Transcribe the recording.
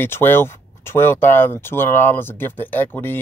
$12,200 of gifted equity.